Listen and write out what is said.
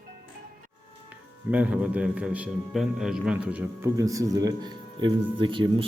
Merhaba değerli kardeşlerim, ben Ercüment Hoca. Bugün sizlere evinizdeki